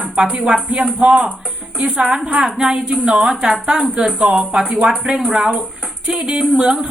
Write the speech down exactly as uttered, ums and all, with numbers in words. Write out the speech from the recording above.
ปฏิวัติเพียงพอ อีสานภาคในจึงหนอจัดตั้งเกิดก่อปฏิวัติเร่งเร้า ที่ดินเหมือง